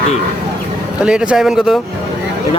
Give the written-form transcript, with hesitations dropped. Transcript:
তাহলে এটা চাইবেন কত?